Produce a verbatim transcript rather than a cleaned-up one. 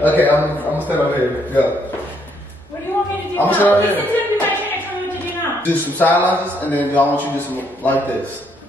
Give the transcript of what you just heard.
Okay, I'm, I'm gonna stand over here. Go. What do you want me to do now? I'm stand over here. You said to be my trainer. Tell me what to do now. Do some side lunges, and then I want you to do some like this.